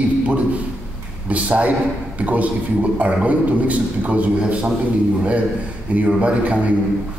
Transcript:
Put it beside, because if you are going to mix it because you have something in your head, in your body coming.